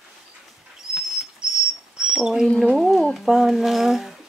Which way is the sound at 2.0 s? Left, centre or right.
Centre.